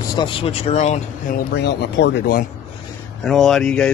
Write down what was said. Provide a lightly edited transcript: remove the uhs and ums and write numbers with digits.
Stuff switched around, and we'll bring out my ported one. I know a lot of you guys